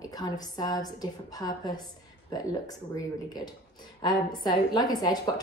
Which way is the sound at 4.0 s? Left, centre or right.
Centre.